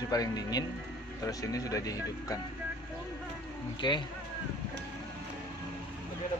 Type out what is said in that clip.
Ini paling dingin, terus ini sudah dihidupkan. Oke.